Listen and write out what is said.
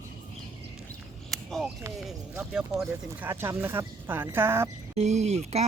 โอเค รอบเดียวพอเดี๋ยวสินค้าช้ำนะครับ ผ่านครับที่